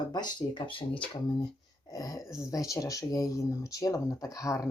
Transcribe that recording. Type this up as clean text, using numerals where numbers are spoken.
Бачите, яка пшеничка в мене з вечора, що я її намочила, вона так гарно.